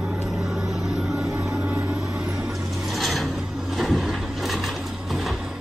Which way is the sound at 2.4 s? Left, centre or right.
Centre.